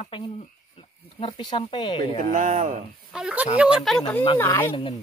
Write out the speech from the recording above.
Pengen ngerti sampean. Pengen kenal. Ayo kan nyong pengen kenal.